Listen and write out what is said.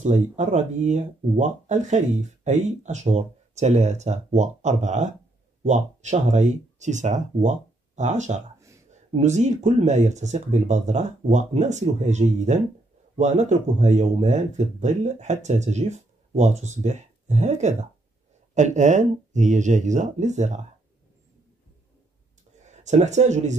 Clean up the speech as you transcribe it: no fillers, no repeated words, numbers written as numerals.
الربيع والخريف، أي أشهر 3 و4 وشهري 9 و10. نزيل كل ما يلتصق بالبذرة ونغسلها جيدا ونتركها يومان في الظل حتى تجف وتصبح هكذا. الآن هي جاهزة للزراعة. سنحتاج.